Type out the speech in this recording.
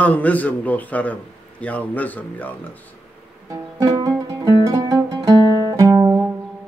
Yalnızım dostlarım, yalnızım yalnız.